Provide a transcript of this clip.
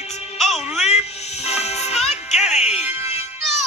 Only spaghetti!